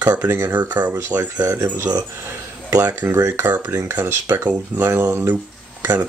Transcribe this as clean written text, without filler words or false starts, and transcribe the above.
Carpeting in her car was like that. It was a black and gray carpeting, kind of speckled nylon loop kind of